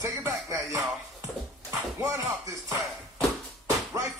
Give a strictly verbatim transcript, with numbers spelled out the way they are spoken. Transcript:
Take it back now, y'all. One hop this time. Right.